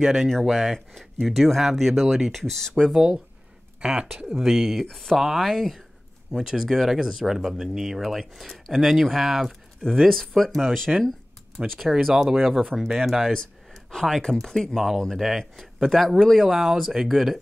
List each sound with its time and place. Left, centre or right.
0.0 s speech: centre
0.3 s speech: centre
2.9 s speech: centre
4.4 s speech: centre
4.8 s speech: centre
5.1 s speech: centre
10.0 s speech: centre
11.9 s speech: centre
13.3 s speech: centre
15.1 s speech: centre